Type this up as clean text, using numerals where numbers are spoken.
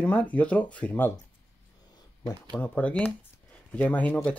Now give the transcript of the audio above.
Firmar y otro firmado. Bueno, ponemos por aquí. Ya imagino que